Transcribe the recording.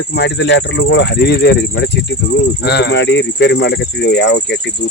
ಮಾಡಿದ ಲ್ಯಾಟ್ರಲ್ಗಳು ಹರಿವಿದೆ ರೀ, ಮಡಚಿಟ್ಟಿದ್ವು. ಮಾಡಿ ರಿಪೇರಿ ಮಾಡ್ಕತ್ತಿದ್ದೇವೆ ಯಾವ ಕೆಟ್ಟಿದ್ದು.